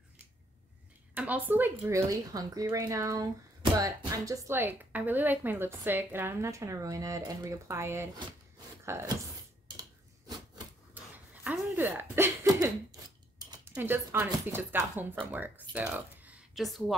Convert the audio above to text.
I'm also like really hungry right now, but I'm just like, I really like my lipstick and I'm not trying to ruin it and reapply it because I don't want to do that. I just honestly just got home from work, so just